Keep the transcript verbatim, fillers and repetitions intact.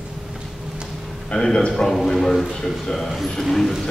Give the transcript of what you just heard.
I think that's probably where we should, uh, we should leave it.